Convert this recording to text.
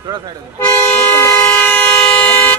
थोड़ा साइड।